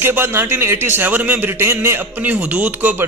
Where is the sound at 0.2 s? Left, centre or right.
Right.